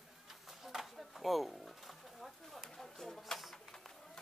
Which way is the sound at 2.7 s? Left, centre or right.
Centre.